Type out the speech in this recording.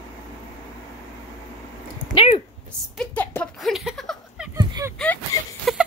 No! Spit that popcorn out!